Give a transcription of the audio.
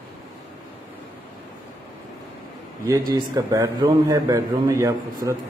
ये जी इसका बेडरूम है। बेडरूम में यह खूबसूरत।